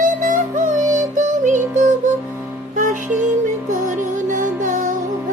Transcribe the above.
না হয়ে তুমি তবু অসীম করুণা দাও।